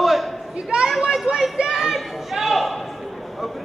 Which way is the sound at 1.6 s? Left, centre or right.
Centre.